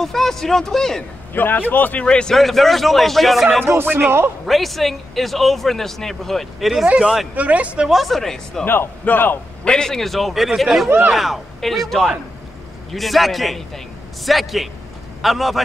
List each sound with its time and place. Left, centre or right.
0.0 s speech: centre
1.3 s a man's voice: left
2.0 s speech: centre
2.3 s speech: centre
3.6 s speech: right
4.5 s speech: centre
7.0 s speech: centre
7.3 s speech: right
7.9 s speech: centre
8.6 s a man's voice: left
9.7 s speech: centre